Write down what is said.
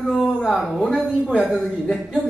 郎がオールナイトニッポンやった時にね、よく。